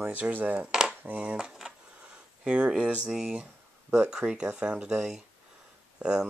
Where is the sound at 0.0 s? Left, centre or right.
Right.